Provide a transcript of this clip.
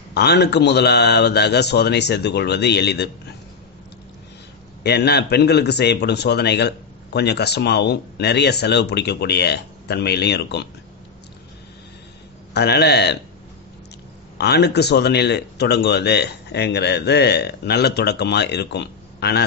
ஆணுக்கு முதலாவதாக சோதனை செய்து கொள்வது எளிது. ஏன்னா பெண்களுக்கு செய்யப்படும் சோதனைகள் கொஞ்சம் கஷ்டமாகவும் நிறைய செலவு பிடிக்கக்கூடிய தன்மையிலையும் இருக்கும். அதனால் ஆணுக்கு சோதனையில் தொடங்குவதுங்கிறது நல்ல தொடக்கமாக இருக்கும். ஆனால்